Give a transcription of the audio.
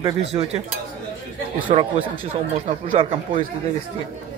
Везете. И 48 часов можно в жарком поезде довести.